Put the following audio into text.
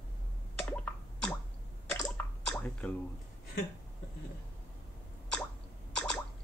Vãi cả luôn.